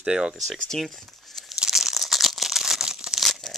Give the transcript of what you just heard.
August 16th.